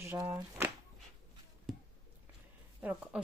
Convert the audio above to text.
Że rok.